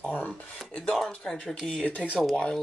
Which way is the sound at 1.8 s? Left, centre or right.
Left.